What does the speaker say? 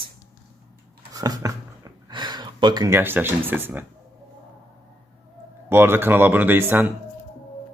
Bakın gençler şimdi sesine. Bu arada kanala abone değilsen.